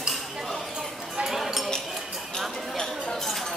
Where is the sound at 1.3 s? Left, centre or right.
Centre.